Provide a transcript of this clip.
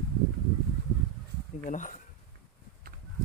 นี่กันเนาะ